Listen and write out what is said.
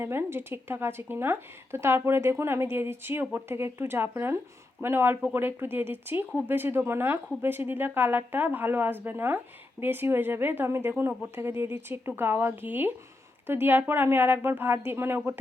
নেবেন যে ঠিকঠাক আছে কি না। তো তারপরে দেখুন আমি দিয়ে দিচ্ছি ওপর থেকে একটু জাফরান, মানে অল্প করে একটু দিয়ে দিচ্ছি, খুব বেশি দেবো না, খুব বেশি দিলে কালারটা ভালো আসবে না, বেশি হয়ে যাবে। তো আমি দেখুন ওপর থেকে দিয়ে দিচ্ছি একটু গাওয়া ঘি। তো দেওয়ার পর আমি আর একবার ভাত দিই, মানে ওপর।